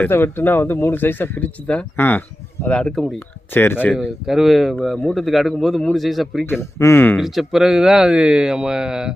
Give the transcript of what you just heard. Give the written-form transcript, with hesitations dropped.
வெட்டுனா வந்து 3 சைஸாக பிரித்து தான் அதை அடுக்க முடியும். சரி சரி. கருவு மூட்டத்துக்கு அடுக்கும்போது 3 சைஸாக பிரிக்கணும். பிரித்த பிறகு தான் அது நம்ம.